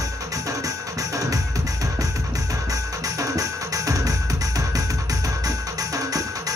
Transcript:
(no speech)